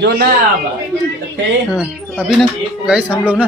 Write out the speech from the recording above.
जो ना अब तो फिर हाँ, अभी ना गाइस हम लोग ना।